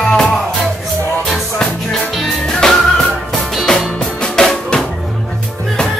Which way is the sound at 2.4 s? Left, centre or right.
Centre.